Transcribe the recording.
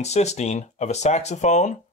Consisting of a saxophone,